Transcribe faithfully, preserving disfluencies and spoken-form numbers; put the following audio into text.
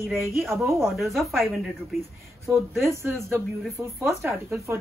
रहेगी above orders of five hundred rupees. So this is the beautiful first article for.